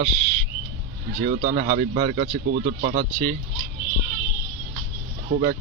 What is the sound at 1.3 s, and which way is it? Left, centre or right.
Speech, right.